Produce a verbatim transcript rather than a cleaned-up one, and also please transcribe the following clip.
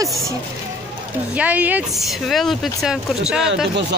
Яєць вилупиться, курчата.